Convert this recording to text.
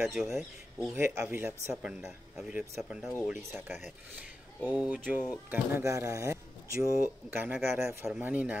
जो है वो है अभिलिप्सा पंडा। अभिलिप्सा पंडा वो उड़ीसा का है। वो जो गाना गा रहा है, फरमानी।